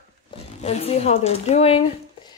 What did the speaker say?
and see how they're doing.